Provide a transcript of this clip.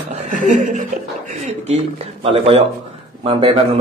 Iki malah koyo mantenan.